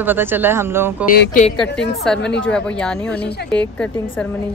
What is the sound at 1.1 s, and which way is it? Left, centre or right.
Speech, left.